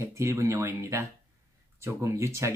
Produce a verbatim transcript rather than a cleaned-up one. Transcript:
일 분 영어입니다. 조금 유치하게.